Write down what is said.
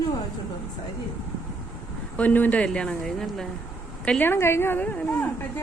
വാങ്ങിച്ചോണ്ട് വന്നു സാരി. പൊന്നുവിന്റെ കല്യാണം കഴിഞ്ഞല്ലേ? കല്യാണം കഴിഞ്ഞോ അത്? കല്യാണം.